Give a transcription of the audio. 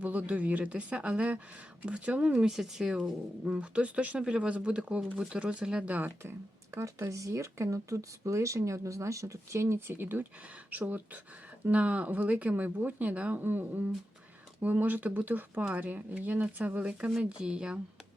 Було довіритися, але в цьому місяці хтось точно біля вас буде, кого ви будете розглядати. Карта зірки, ну тут зближення однозначно, тут тіні ці йдуть, що от на велике майбутнє, да, ви можете бути в парі, є на це велика надія.